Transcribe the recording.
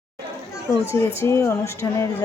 পৌঁছে গেছি অনুষ্ঠানের।